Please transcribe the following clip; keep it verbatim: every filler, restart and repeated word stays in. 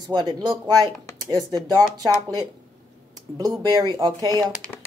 What it looked like. It's the dark chocolate blueberry acai.